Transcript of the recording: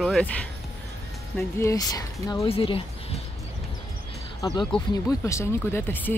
Надеюсь, на озере облаков не будет, потому что они куда-то все.